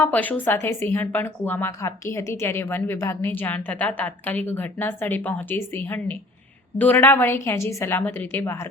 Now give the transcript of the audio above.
પશુ સાથે સિંહણ પણ કૂવામાં ખાબકી હતી, ત્યારે વન વિભાગને જાણ થતાં તાત્કાલિક ઘટના સ્થળે પહોંચી સિંહણને દોરડા વડે ખેંચી સલામત રીતે બહાર.